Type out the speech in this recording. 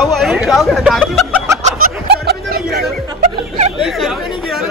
क्या हुआ? सर पे तो नहीं गिरा ना? सर पे नहीं गिरा।